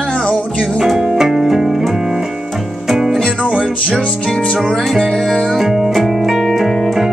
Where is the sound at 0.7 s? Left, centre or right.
Centre.